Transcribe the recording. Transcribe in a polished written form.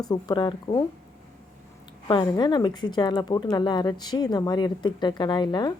சூப்பராக இருக்கும். பாருங்கள், நான் மிக்சி ஜாரில் போட்டு நல்லா அரைச்சி இந்த மாதிரி எடுத்துக்கிட்டேன் கடாயில்.